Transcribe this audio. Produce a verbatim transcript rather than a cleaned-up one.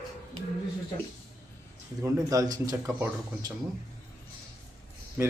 ఇదిగోండి దాల్చిన చెక్క పౌడర్ కొంచెము. మీరు.